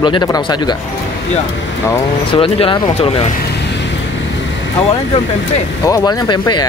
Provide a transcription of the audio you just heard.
Sebelumnya udah pernah usaha juga? Iya. Oh, sebelumnya jualan apa Mas sebelumnya, Mas? Awalnya jualan pempek. Oh, awalnya pempek ya?